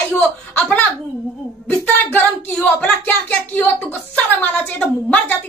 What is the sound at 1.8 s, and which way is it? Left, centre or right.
Speech, left.